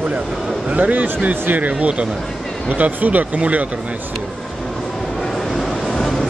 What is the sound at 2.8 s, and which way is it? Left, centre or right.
Speech, right.